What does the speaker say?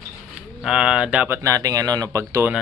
Dapat nating ano, no, pagtuunan.